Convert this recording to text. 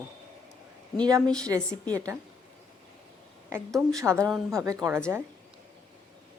নিরামিষ রেসিপি এটা, একদম সাধারণভাবে করা যায়।